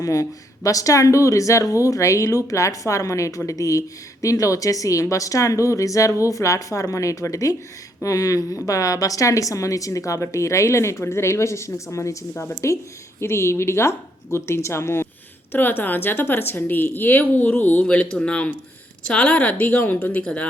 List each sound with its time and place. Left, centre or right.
0.0 s a woman's voice: left
15.5 s a woman's voice: left
17.8 s a woman's voice: centre